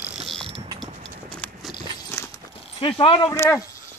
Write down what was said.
Fish on over there.